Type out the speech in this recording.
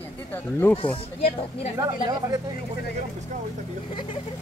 Lujo. Mira, mira, María, te digo, porque era pescado ahorita que yo.